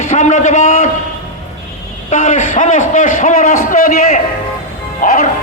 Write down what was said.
সাম্রাজ্যবাদ তার সমস্ত সমরাস্ত্র দিয়ে।